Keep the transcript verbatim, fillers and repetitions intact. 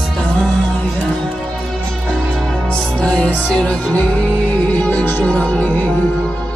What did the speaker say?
Стая, стая сиротливых журавлей.